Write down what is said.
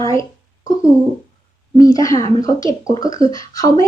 ายก็คือ มีทหารมันเขาเก็บกดก็คือเขาไม่